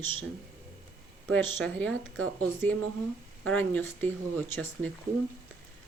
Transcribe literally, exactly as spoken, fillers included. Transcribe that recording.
Перша грядка озимого ранньостиглого часнику.